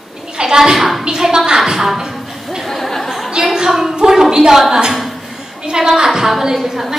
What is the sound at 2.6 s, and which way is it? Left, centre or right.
Speech, centre.